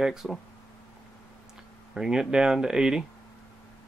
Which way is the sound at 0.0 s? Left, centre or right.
Centre.